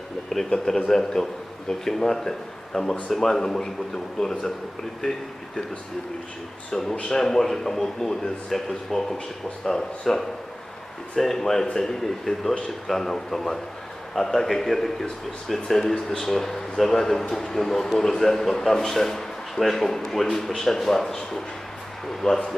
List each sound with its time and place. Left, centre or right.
0.3 s speech: centre
7.1 s speech: centre
16.0 s speech: centre
16.2 s speech: centre